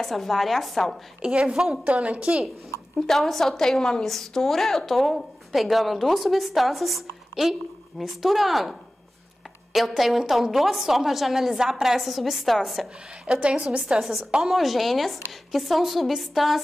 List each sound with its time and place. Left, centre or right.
0.0 s a woman's voice: centre
1.2 s a woman's voice: centre
1.9 s a woman's voice: right
3.1 s a woman's voice: centre
13.3 s a woman's voice: right
14.4 s a woman's voice: centre